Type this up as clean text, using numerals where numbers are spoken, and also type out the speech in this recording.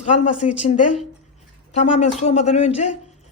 Kalmasın içinde. Tamamen soğumadan önce.